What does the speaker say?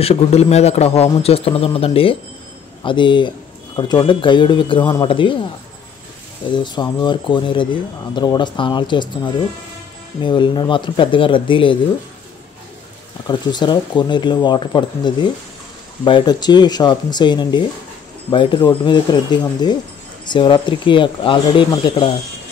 గుండెల మీద అక్కడ హోమం చేస్తున్నది ఉన్నదండి. అది అక్కడ చూడండి గయుడు విగ్రహం అనమాట. అది స్వామివారి కోనేరు. అది అందరూ కూడా స్నానాలు చేస్తున్నారు. మేము వెళ్ళినప్పుడు మాత్రం పెద్దగా రద్దీ లేదు. అక్కడ చూసారా కోనేరులో వాటర్ పడుతుంది. అది బయట వచ్చి షాపింగ్స్ అయ్యానండి. బయట రోడ్డు మీద అయితే రద్దీగా ఉంది. శివరాత్రికి ఆల్రెడీ మనకి ఇక్కడ.